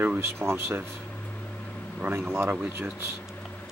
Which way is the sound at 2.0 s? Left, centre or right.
Right.